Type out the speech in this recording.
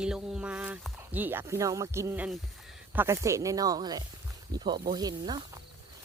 ลงมาเหยียบพี่น้องมากินอัน ผักเกษตรในหนองนั่นแหละ อีพ่อบ่เห็นเนาะ